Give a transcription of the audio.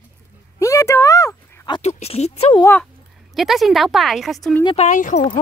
Ja, da! Ah, du, Schlitzohr. Ja, das sind auch Beine. Kannst du zu meinen Beinen kommen?